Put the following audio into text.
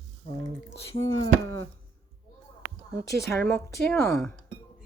옳지. 뭉치 잘 먹지요?